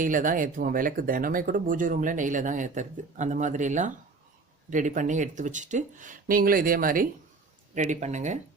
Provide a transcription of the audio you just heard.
நெய்யில் தான் ஏற்றுவோம் விளக்கு. தினமே கூட பூஜை ரூமில் நெய்யில் தான் ஏற்றுறது. அந்த மாதிரிலாம் ரெடி பண்ணி எடுத்து வச்சுட்டு நீங்களும் இதே மாதிரி ரெடி பண்ணுங்கள்.